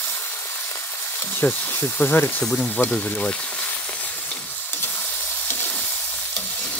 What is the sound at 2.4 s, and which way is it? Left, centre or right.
Speech, centre.